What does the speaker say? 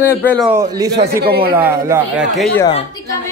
El pelo liso así como la aquella.